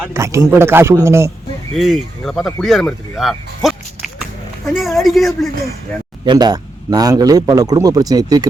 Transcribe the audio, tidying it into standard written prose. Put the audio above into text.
Cutting போட காசு கொடுங்கண்ணே. ஏய், எங்களை பார்த்தா குடியார மாதிரி தெரியுதா? அண்ணே, அடிக்கிறேன். ஏண்டா, நாங்களே பல குடும்ப பிரச்சனையை தீர்க்க.